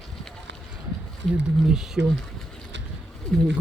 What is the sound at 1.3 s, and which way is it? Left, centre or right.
Speech, centre.